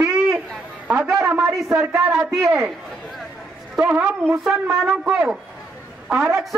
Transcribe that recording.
कि अगर हमारी सरकार आती है तो हम मुसलमानों को आरक्षण।